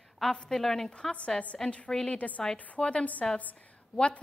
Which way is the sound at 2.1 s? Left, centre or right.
Left.